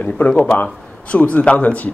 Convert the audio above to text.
你不能够把数字当成起。